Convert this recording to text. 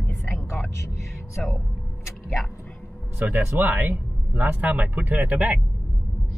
It's engorged. So yeah. So that's why last time I put her at the back.